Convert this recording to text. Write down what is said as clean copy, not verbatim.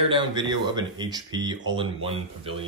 Teardown video of an HP all-in-one Pavilion.